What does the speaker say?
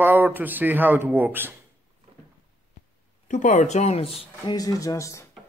Power to see how it works. To power it on, it's easy, just